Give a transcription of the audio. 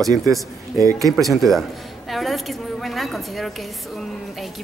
Pacientes, ¿qué impresión te da? La verdad es que es muy buena, considero que es un equipo.